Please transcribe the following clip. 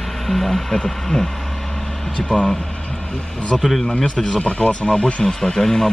Да. Это, ну, типа, затулили на место, где запарковаться, на обочину стать, а они на